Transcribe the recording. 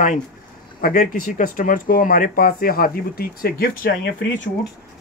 अगर किसी कस्टमर्स को हमारे पास से हादी बुटीक से गिफ्ट चाहिए, फ्री सूट्स।